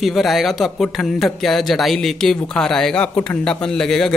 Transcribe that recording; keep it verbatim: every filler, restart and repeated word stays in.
Fever आएगा तो आपको ठंडक या जड़ाई लेके बुखार आएगा, आपको ठंडापन लगेगा।